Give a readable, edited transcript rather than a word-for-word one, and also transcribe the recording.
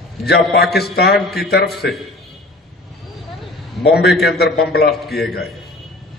जब पाकिस्तान की तरफ से बॉम्बे के अंदर बम ब्लास्ट किए गए।